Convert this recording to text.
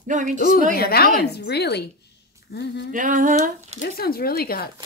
No, I mean, just smell your Ooh, now that one's hands. really, Uh-huh. This one's really got.